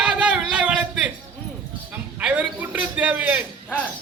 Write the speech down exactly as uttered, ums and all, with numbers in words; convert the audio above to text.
வில்லை வளைத்து நம் ஐவருக்குற்று தேவையை.